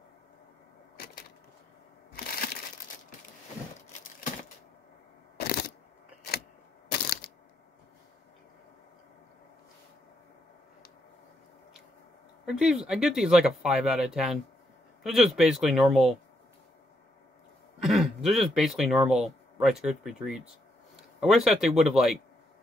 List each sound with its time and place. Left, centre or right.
0.9 s a sound: left
2.1 s crushing: left
6.9 s crushing: left
12.4 s speech: centre
17.8 s speech: centre